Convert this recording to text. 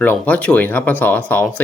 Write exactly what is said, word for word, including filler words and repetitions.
หลวงพ่อฉุยนะครับพศสอง